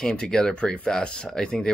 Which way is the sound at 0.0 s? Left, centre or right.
Centre.